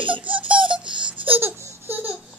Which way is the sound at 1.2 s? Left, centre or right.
Right.